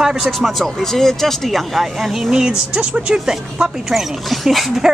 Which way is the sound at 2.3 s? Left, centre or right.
Centre.